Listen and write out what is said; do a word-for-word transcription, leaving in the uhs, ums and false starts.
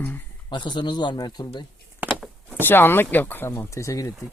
Başka sorunuz var mı Ertuğrul Bey? Şu anlık yok. Tamam, teşekkür ettik.